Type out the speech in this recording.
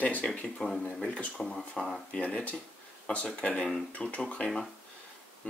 I dag skal vi kigge på en mælkeskummer fra Bialetti, også kaldet en Tutto Crema.